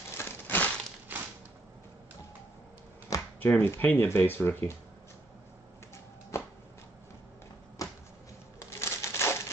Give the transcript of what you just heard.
Jeremy Pena base rookie.